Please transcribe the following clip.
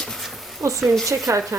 O suyunu çekerken.